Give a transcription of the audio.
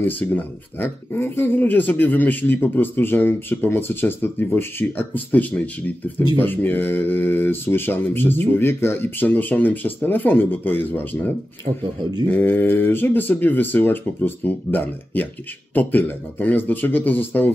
Sygnałów, tak? No to ludzie sobie wymyślili po prostu, że przy pomocy częstotliwości akustycznej, czyli w tym paśmie słyszanym przez człowieka i przenoszonym przez telefony, bo to jest ważne. O to chodzi. Żeby sobie wysyłać po prostu dane jakieś. To tyle. Natomiast do czego to zostało